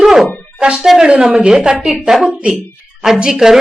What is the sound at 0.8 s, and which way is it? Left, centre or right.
Speech, centre.